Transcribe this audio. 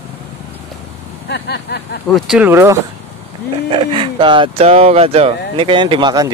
Ucul, bro. Kacau, kacau. Ini kayaknya dimakan.